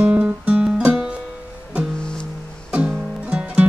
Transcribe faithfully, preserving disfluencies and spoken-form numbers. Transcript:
(no speech)